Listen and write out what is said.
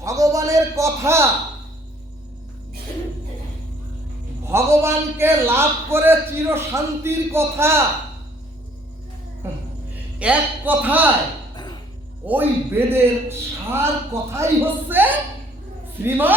ভগবানের কথা, ভগবানকে লাভ করে চিরশান্তির কথা। এক কথায় ওই বেদের সার কথাই হচ্ছে শ্রীমৎ।